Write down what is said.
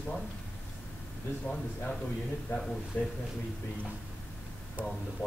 This outdoor unit, that will definitely be from the bottom.